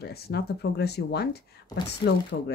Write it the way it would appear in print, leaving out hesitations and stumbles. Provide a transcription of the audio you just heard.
Not the progress you want, but slow progress.